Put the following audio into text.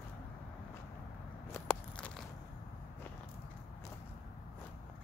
(no speech)